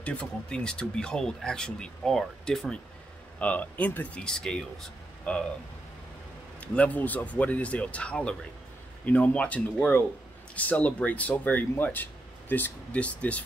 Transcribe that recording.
Difficult things to behold actually are, different empathy scales, levels of what it is they'll tolerate. You know, I'm watching the world celebrate so very much this